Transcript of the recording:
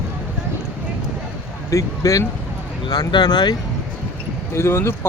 Big Ben, London Eye. இது வந்து.